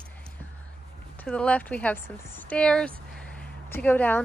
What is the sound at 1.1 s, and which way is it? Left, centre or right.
Speech, centre.